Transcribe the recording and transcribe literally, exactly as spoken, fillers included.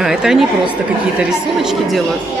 А это они просто какие-то рисуночки делают.